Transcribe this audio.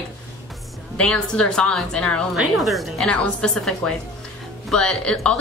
Dance to their songs in our own way. I know their In our own specific way. But all